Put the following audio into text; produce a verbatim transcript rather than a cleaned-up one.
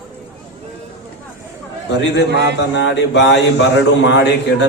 ಬರಿದೆ ಮಾತನಾಡಿ ಬಾಯಿ ಬರಡು ಮಾಡಿ ಕೆಡ.